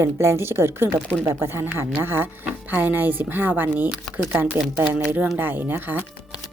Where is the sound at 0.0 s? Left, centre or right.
Right.